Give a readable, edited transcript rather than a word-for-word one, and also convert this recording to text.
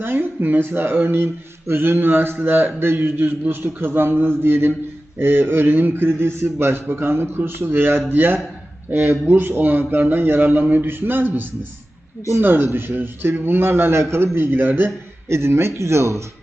Yok mu? Mesela örneğin özel üniversitelerde %100 burslu kazandınız diyelim. Öğrenim kredisi, başbakanlık kursu veya diğer burs olanaklarından yararlanmayı düşünmez misiniz? Bunları da düşünürüz. Tabii bunlarla alakalı bilgiler de edinmek güzel olur.